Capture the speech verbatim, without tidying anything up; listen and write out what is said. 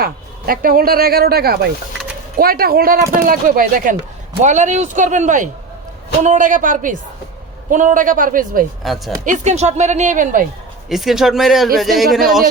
একটা হোল্ডার এগারো টাকা ভাই। কয়টা হোল্ডার আপনার লাগবে ভাই? দেখেন, বয়লার ইউজ করবেন ভাই, পনেরো টাকা পার পিস, পনেরো টাকা পার পিস ভাই। আচ্ছা। স্ক্রিনশট মেরে নিয়ে যাবেন ভাই। স্ক্রিনশট মেরে আসবে যে এখানে।